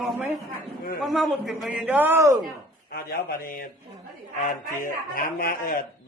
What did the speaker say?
ไหม มันมาบ่เป็นไปเด้อ เอาเดี๋ยวบัดนี้ สิถามว่า